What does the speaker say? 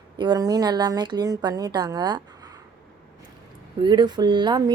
இவர் மீன் எல்லாமே க்ளீன் பண்ணிட்டாங்க. வீடு ஃபுல்லாக.